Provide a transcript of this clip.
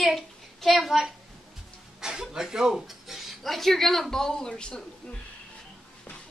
Yeah, Cam's like, Let go. Like you're gonna bowl or something.